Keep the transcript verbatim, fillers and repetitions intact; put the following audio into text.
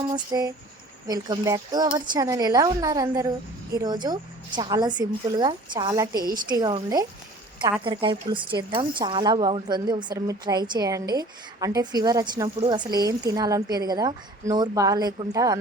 నమస్తే, welcome back to our channel. ఎలా ఉన్నారు అందరూ? ఈరోజు చాలా సింపుల్గా చాలా టేస్టీగా ఉండే కాకరకాయ పులుసు చేద్దాం. చాలా బాగుంటుంది, ఒకసారి మీరు ట్రై చేయండి. అంటే ఫీవర్ వచ్చినప్పుడు అసలు ఏం తినాలనిపించదు కదా, నోరు బాగాలేకుండా.